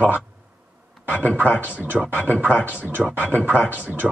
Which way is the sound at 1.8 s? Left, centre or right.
Right.